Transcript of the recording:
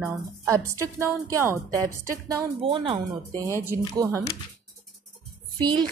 Noun. Abstract noun क्या होता है? एब्स्ट्रैक्ट नाउन वो नाउन होते हैं जिनको हम फील।